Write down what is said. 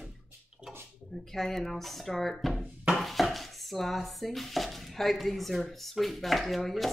Okay, and I'll start slicing. Hope these are sweet Vidalias.